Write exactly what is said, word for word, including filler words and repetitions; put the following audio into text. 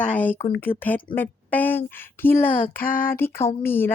คุณคือเพชรเม็ดเป้งที่เลอค่าที่เขามีและ